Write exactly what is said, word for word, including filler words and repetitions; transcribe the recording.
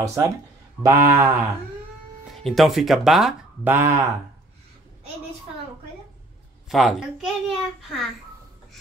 Sabe? Ba. Então fica ba, ba. Ei, deixa eu falar uma coisa. Fale. Eu queria falar.